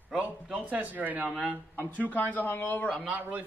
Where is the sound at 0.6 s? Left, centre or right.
Right.